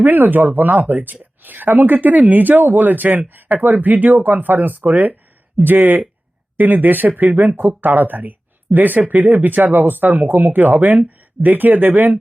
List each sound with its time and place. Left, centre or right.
0.0 s speech: right